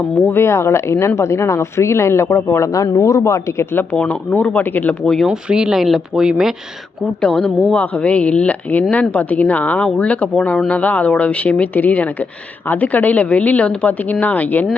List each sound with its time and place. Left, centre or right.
0.3 s speech: left
2.7 s speech: left
3.9 s a woman's voice: centre
5.3 s speech: centre
7.2 s a woman's voice: centre